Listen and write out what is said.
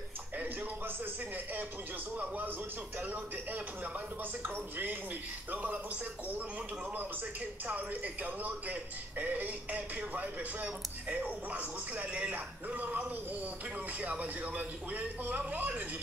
Njengoba sesine-app nje, usungakwazi ukuthi udownload i-app nabantu base-Groutville, noma ngabe useGoli umuntu, noma ngabe use-Cape Town, edownload i-app ye-Vibe FM, ukwazi ukusilalela noma ngabe ukuphi nomhlaba. Njengamanje uyabona nje.